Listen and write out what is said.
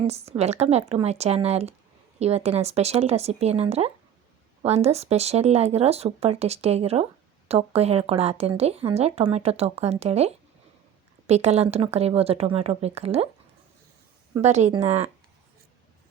Friends, welcome back to my channel. ಇವತ್ತಿನ special recipe ಏನಂದ್ರೆ, ಒಂದು ಸ್ಪೆಷಲ್ ಆಗಿರೋ ಸೂಪರ್ ಟೇಸ್ಟಿಯಾಗಿರೋ ತೊಕ್ಕು ಹೇಳ್ಕೊಡತ್ತೀನಿ ರೀ. ಅಂದರೆ ಟೊಮೆಟೊ ತೊಕ್ಕು ಅಂತೇಳಿ, ಪಿಕಲ್ ಅಂತಲೂ ಕರಿಬೋದು, ಟೊಮೆಟೊ ಪಿಕಲ್. ಬರ್ರಿ, ಇದನ್ನ.